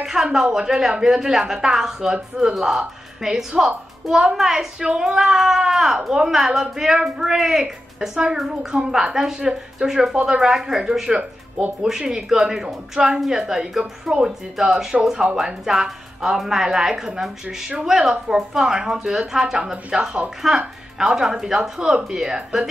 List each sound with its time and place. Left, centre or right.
0.0 s a woman's voice: centre